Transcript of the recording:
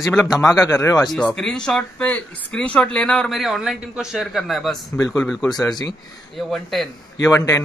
जी मतलब धमाका कर रहे हो आज तो आप। स्क्रीनशॉट पे स्क्रीनशॉट लेना और मेरी ऑनलाइन टीम को शेयर करना है बस। बिल्कुल बिल्कुल सर जी। ये 110, ये 110।